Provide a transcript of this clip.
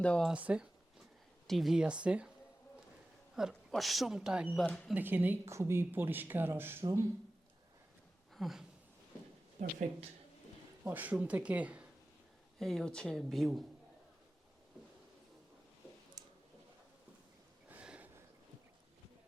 দেওয়া আছে, টিভি আছে। আর ওয়াশরুমটা একবার দেখে নেই, খুবই পরিষ্কার ওয়াশরুম। হ্যাঁ, পারফেক্ট। ওয়াশরুম থেকে এই হচ্ছে ভিউ।